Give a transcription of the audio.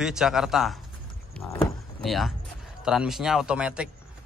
Jakarta. Nah, ini ya. Transmisinya otomatis.